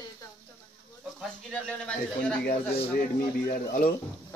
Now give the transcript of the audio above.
IPhone बिगारिदियो, Redmi बिगारिदियो। Hello.